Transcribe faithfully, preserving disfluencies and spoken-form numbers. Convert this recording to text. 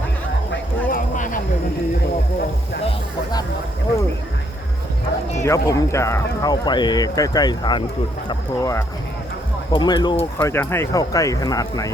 เดี๋ยวผมจะเข้าไปใกล้ๆฐานจุดครับเพราะว่า ผมไม่รู้เขาจะให้เข้าใกล้ขนาดไหน